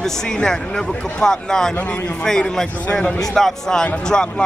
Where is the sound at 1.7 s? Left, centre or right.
Left.